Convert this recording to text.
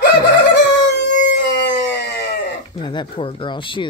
Yeah, that poor girl. She